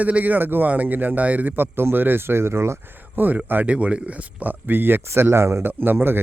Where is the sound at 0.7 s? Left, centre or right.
Right.